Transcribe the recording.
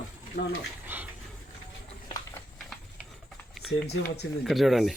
Same same వచ్చింది. ఇక్కడ చూడండి.